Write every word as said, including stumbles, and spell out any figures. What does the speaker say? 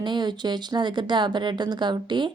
Use చేయొచ్చు. నా దగ్గర డాబర్ రెడ్ ఉంది కాబట్టి.